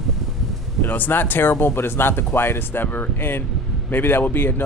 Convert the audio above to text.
You know, it's not terrible, but it's not the quietest ever. And maybe that will be